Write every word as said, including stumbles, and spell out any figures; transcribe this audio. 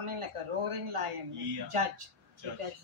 Like a roaring lion. Yeah. Judge. Judge.